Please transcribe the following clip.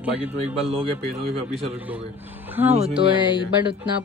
बाकी तो एक बार लोगे, पहनोगे, फिर अभी से रख दोगे। हाँ, वो तो है ही, बट उतना।